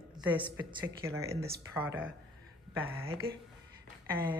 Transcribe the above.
In this Prada bag. And